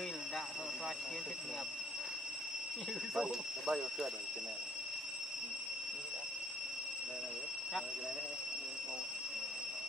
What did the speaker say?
ដាក់ទៅស្វាឈានទៀតងាប់ បើយកកើត channel នេះណា នេះណា។